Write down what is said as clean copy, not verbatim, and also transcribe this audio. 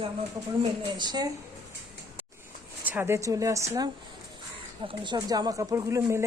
জামা কাপড় মেলে এসে ছাদে চলে আসলাম। এখন সব জামা কাপড়গুলো মেলে।